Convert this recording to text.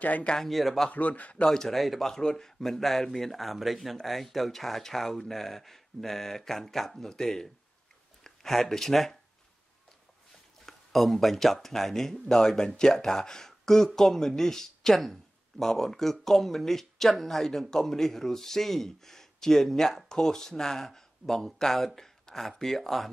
ចែងការងាររបស់ខ្លួនដោយសេរីរបស់ខ្លួន មិនដែលមានអាមេរិកនឹងឯងទៅឆាឆៅនៅកាន់កាប់នោះទេ។ ហេតុដូច្នេះ អ៊ំបញ្ចប់ថ្ងៃនេះដោយបញ្ជាក់ថា គឺកុម្មុយនីសចិនបងប្អូន គឺកុម្មុយនីសចិនហើយនិងកុម្មុយនីសរុស្ស៊ីជាអ្នកឃោសនាបង្កើតអាពាក្យអស់។